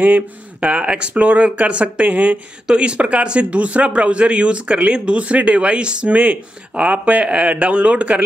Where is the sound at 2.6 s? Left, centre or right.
Right.